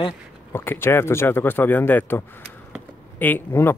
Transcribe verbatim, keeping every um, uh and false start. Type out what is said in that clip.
Ok, certo, certo, questo l'abbiamo detto. E una